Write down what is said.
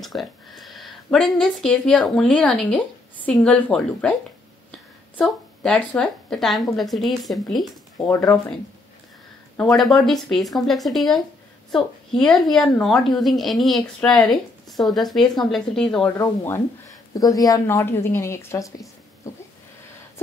Square. But in this case, we are only running a single for loop, right? So that's why the time complexity is simply order of n. Now what about the space complexity, guys? So here we are not using any extra array. So the space complexity is order of 1 because we are not using any extra space. Okay.